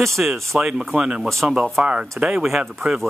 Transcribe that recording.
This is Slade McClendon with Sunbelt Fire, and today we have the privilege